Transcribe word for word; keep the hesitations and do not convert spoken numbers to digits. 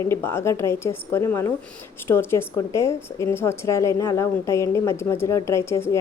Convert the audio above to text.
బాగా డ్రై చేసుకొని మనం స్టోర్ చేసుకుంటే ఎన్ని సంవత్సరాలైనా అలా ఉంటాయండి. మధ్య మధ్యలో డ్రై చేసి.